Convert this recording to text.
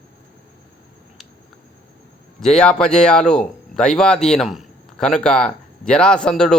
జయాపజయాలు దైవాధీనం కనుక జరాసంధుడు.